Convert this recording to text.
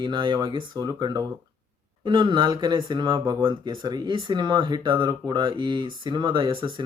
ಹೀನಾಯವಾಗಿ ಸೋಲು ಕಂಡವು. ಇನ್ನು ನಾಲ್ಕನೇ ಸಿನಿಮಾ ಭಗವಂತ್ ಕೇಸರಿ. ಈ ಸಿನಿಮಾ ಹಿಟ್ ಆದರೂ ಕೂಡ ಈ ಸಿನಿಮಾದ ಯಶಸ್ಸಿನ.